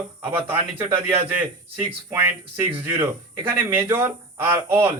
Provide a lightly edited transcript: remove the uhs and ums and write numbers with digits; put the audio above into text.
আবার তার নিচেটা দিয়ে আছে 6.60। এখানে মেজর আর অল।